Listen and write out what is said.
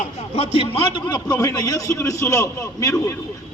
ప్రతి మాట కూడా ప్రభు అయిన యేసుక్రీస్తులో మీరు.